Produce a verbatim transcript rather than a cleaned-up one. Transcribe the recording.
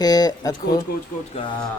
આખો. ઉચકો ઉચકો ઉચકો. હા.